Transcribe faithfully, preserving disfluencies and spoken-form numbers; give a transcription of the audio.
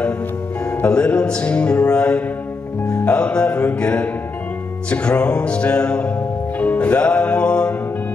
A little to the right, I'll never get to Croasdaile, and I want.